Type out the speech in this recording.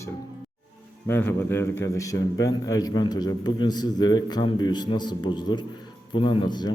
Merhaba değerli kardeşlerim, ben Ercüment Hoca. Bugün sizlere kan büyüsü nasıl bozulur bunu anlatacağım.